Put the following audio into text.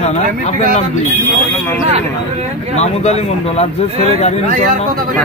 আপনার নাম কি? মাহমুদ আলী মন্ডল। আর যে ছেলে গাড়ি নিতে?